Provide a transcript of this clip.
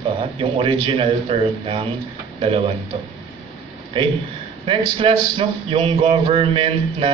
Ha? Yung original term ng dalawang to. Okay? Next class, no? Yung government na